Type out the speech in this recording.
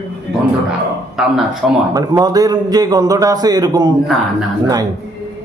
গন্ধটা টানার সময়। মানে মদের যে গন্ধটা আছে এরকম না না না। নাই।